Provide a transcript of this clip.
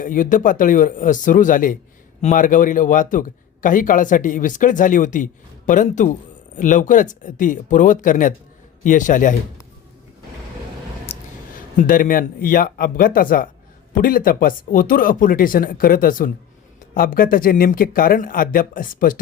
युद्धपातळीवर सुरू झाले. मार्गावरील वाहतूक काही काळासाठी विस्कळीत झाली होती, परंतु लवकरच ती पूर्ववत करण्यात यश आले आहे. दरम्यान या अपघाताचा पुढील तपास ओतूर पोलीस स्टेशन करत असून अपघाताचे नेमके कारण अद्याप स्पष्ट.